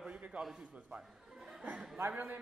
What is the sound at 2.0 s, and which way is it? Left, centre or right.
Speech, right.